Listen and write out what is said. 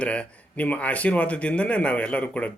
ನಿಮ್ಮ ಆಶೀರ್ವಾದದಿಂದನೇ ನಾವೆಲ್ಲರೂ ಕೂಡ.